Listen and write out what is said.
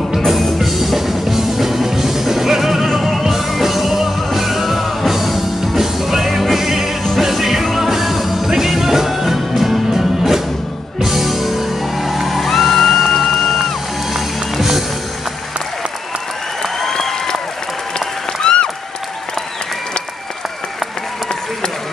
Well, I want no other love. Baby, it's you I'm thinking of.